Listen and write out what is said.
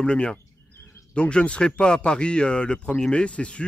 Le mien. Donc je ne serai pas à Paris le 1er mai, c'est sûr.